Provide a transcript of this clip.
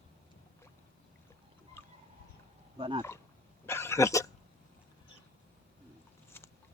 Banat.